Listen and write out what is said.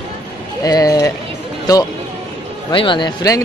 まあ、今ね、フライング。